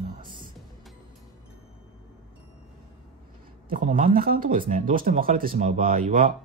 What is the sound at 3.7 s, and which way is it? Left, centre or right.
Speech, right.